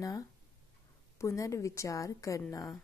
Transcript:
पुनर्विचार करना।